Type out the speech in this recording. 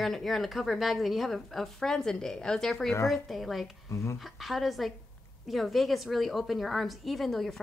You're on the cover of magazine. You have a Franzen Day. I was there for your birthday. Like, how does, like, you know, Vegas really open your arms, even though you're from